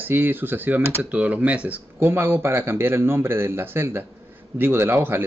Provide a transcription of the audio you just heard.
Así sucesivamente todos los meses. ¿Cómo hago para cambiar el nombre de la celda? Digo, de la hoja.